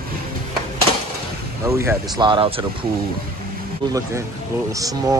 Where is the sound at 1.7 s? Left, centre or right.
Centre.